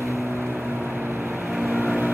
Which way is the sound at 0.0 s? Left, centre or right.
Right.